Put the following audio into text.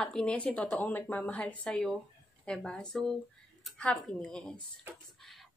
Happiness, yung totoong nagmamahal sa'yo. Diba? So, happiness.